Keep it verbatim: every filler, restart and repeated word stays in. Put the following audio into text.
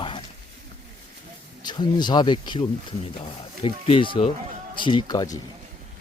천사백 킬로미터입니다. 백두에서 지리까지.